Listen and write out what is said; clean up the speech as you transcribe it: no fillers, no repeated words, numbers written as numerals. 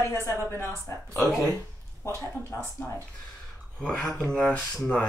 Has ever been asked that before. Okay. What happened last night? What happened last night?